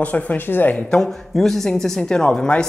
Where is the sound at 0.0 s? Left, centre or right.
Left.